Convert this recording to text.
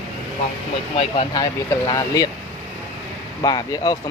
បងថ្មីថ្មីគ្រាន់តែវាកលាលៀតបាទវាអូ។